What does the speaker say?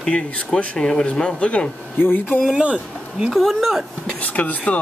He's squishing it with his mouth. Look at him. Yo, he's going nuts. He's going nuts. It's because it's still